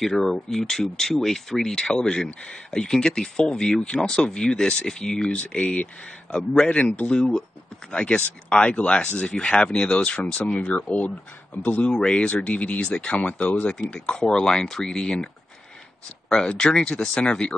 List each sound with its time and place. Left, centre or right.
0.0 s speech: centre; by 5.7 s left
6.3 s speech: centre
10.3 s speech: left
11.9 s speech: centre
12.2 s speech: left; by 15.2 s centre
16.3 s speech: centre